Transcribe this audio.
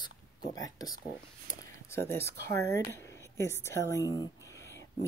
Go back to school. So this card is telling me.